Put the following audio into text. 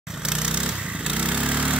(no speech)